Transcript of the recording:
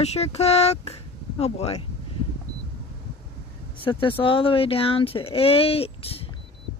Pressure cook. Oh boy. Set this all the way down to 8.